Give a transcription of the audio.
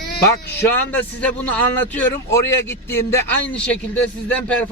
Bak şu anda size bunu anlatıyorum. Oraya gittiğimde aynı şekilde sizden performans.